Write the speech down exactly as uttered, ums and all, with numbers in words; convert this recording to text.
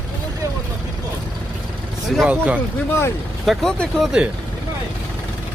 Сівалка. Знімай. Та клади, клади.